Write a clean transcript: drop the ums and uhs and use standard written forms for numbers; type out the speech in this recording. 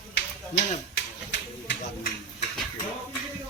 না না।